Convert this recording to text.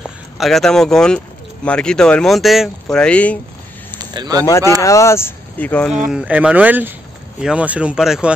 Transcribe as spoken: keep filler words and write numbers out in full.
Acá estamos con Marquito Belmonte, por ahí, con El Mati, Mati Navas y con Emanuel. Y vamos a hacer un par de juegos.